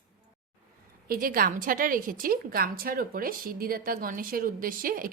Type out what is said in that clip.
এই যে গামছাটা রেখেছি, গামছার ওপরে সিদ্ধিদাতা গণেশের উদ্দেশ্যে।